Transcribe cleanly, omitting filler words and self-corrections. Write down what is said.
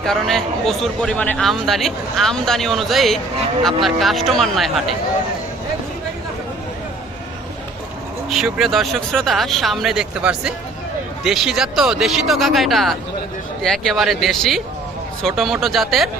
কারণে প্রচুর পরিমাণে আমদানি, আমদানি অনুযায়ী আপনার কাস্টমার নাই হাটে। সুপ্রিয় দর্শক শ্রোতা, সামনে দেখতে পারছি দেশি জাত তো, দেশি তো কাকা, এটা একেবারে দেশি, ছোট মোটো জাতের।